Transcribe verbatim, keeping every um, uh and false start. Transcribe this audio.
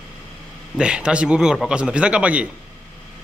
네, 다시 무빙으로 바꿨습니다. 비상 깜빡이.